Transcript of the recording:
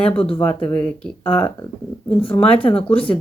будувати великий, а інформація на курсі.